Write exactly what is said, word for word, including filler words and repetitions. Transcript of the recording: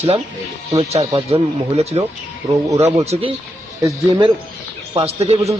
ছিলাম, তুমি চার পাঁচজন মহিলা ছিল। ওরা- ওরা বলছে কি, এসডিএম এর পাশ থেকে পর্যন্ত।